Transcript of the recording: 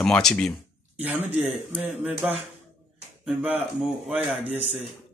Mo akye biem. Ya, me deɛ, me ba mo wayɛ adeɛ sɛ.